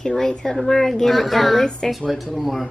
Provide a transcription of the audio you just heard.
Can wait till tomorrow again. It got looser. Let's wait till tomorrow.